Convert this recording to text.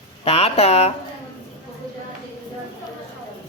Tata.